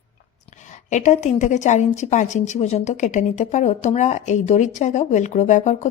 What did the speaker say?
এটা 3 থেকে 4 ইঞ্চি 5 ইঞ্চি পর্যন্ত কেটে নিতে পারো। তোমরা এই দড়ির জায়গা ভেলক্রো ব্যবহার।